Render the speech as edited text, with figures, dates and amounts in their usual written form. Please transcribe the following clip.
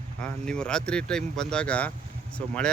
ನೀವು ರಾತ್ರಿ ಟೈಮ್ ಬಂದಾಗ ಸೊ ಮಳೆ.